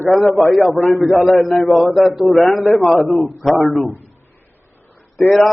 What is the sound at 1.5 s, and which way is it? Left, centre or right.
A man's voice, centre.